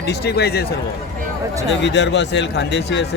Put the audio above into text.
District wise आहे सर्व, म्हणजे विदर्भ असेल, खानदेशी असेल.